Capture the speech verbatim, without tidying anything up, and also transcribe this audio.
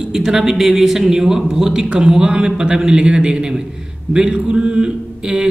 इतना भी डेविएशन नहीं होगा, बहुत ही कम होगा, हमें पता भी नहीं लगेगा देखने में, बिल्कुल।